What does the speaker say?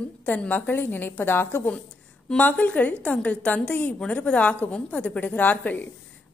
தன் மகளை நினைப்பதாகவும் மகள்கள் தங்கள் தந்தையை உணர்வதாகவும் பதிவிடுகிறார்கள்.